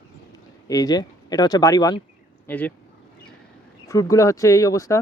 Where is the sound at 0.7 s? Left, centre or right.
Centre.